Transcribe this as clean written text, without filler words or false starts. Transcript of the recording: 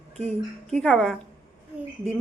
কি কি খাবা? ডিম।